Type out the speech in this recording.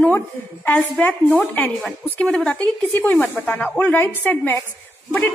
Not Elsbeth, not anyone. उसकी mother बताती है कि किसी को ही मत बताना। All right, said Max, but it